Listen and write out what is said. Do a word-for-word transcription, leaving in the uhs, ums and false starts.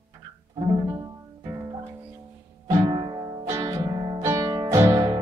(no speech)